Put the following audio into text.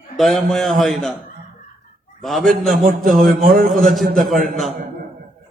দয়া মায়া হয় না, ভাবেন না মরতে হবে, মরার কথা চিন্তা করেন না।